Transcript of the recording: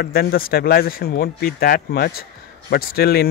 But then the stabilization won't be that much, but still in